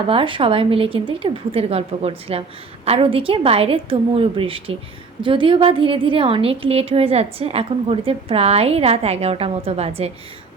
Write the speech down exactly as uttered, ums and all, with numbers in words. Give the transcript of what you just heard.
আবার সবাই মিলে কিন্তু একটু ভূতের গল্প করছিলাম। আর ওদিকে বাইরে তুমুল বৃষ্টি, যদিও বা ধীরে ধীরে অনেক লেট হয়ে যাচ্ছে, এখন ঘড়িতে প্রায় রাত এগারোটা মতো বাজে।